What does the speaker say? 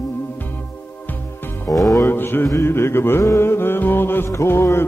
Койд же вилиг бенем онес койд.